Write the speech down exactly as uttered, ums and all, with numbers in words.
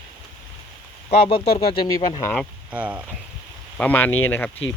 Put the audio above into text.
ก็เบื้องต้นก็จะมีปัญหา ประมาณนี้นะครับที่